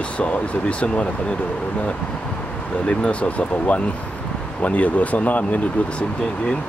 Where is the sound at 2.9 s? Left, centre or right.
Left.